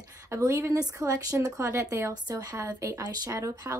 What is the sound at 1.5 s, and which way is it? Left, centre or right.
Speech, right.